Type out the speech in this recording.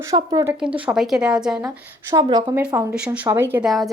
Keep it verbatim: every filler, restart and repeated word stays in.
সব প্রোডাক্ট কিন্তু সবাইকে দেওয়া যায় না, সব রকমের ফাউন্ডেশন সবাইকে দেওয়া যায়।